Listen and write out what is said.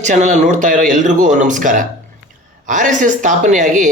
Channel ನೋಡ್ತಾ ಇರೋ ಎಲ್ರಿಗೂ ನಮಸ್ಕಾರ. RSS ಸ್ಥಾಪನೆಯಾಗಿ.